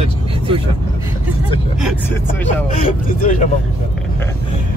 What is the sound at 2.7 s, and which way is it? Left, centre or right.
Speech, centre.